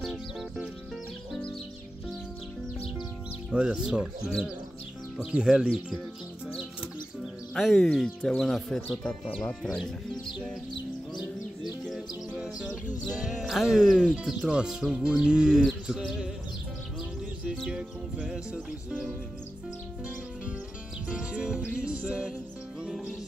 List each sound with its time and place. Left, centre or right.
0.1 s music: centre
3.5 s speech: centre
5.3 s speech: centre
7.5 s speech: centre
12.4 s music: centre
13.2 s speech: centre
18.2 s speech: centre
21.1 s music: centre